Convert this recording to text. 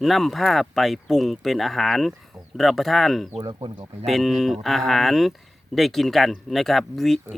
นำพาไปปรุงเป็นอาหารรับประทาน ผู้ละคนก็ไป เป็นอาหารได้กินกันนะครับ